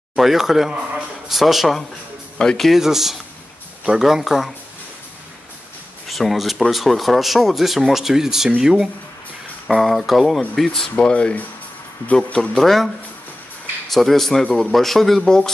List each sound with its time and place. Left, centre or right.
0.1 s a man's voice: centre
2.3 s speech: centre
2.6 s speech: centre
6.0 s a man's voice: centre
11.0 s speech: left
12.5 s speech: centre